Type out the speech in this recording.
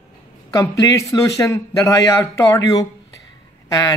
Complete solution that I have taught you. And